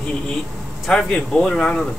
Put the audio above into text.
PE? Tired of getting bowled around on the